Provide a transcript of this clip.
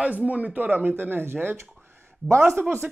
Faz monitoramento energético. Basta você